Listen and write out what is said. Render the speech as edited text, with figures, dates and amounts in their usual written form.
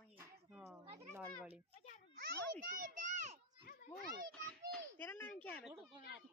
हाँ, लाल वाली। हाँ बेटे। तेरा नाम क्या है बता?